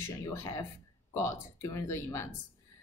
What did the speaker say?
You have got during the events.